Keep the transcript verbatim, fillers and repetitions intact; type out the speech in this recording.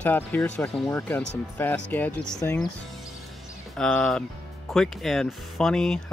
Top here so I can work on some fast gadgets things. Um, quick and funny.